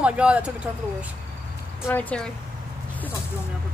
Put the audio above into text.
My god, that took a turn for the worse. All right, Terry. Please don't spill me on purpose.